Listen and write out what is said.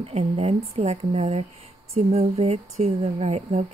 And then select another to move it to the right location.